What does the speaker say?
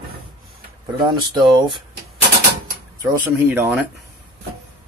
Put it on the stove. Throw some heat on it.